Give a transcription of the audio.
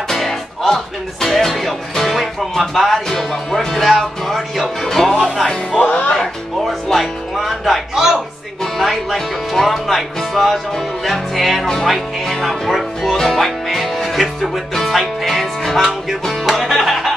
Podcast, all up in the stereo. You ain't from my body, I worked it out cardio all night, all day. Bars like Klondike, every single night like your prom night. Massage on your left hand or right hand. I work for the white man, hipster with the tight pants. I don't give a fuck.